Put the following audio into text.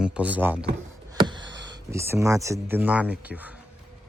Позаду. 18 динаміків.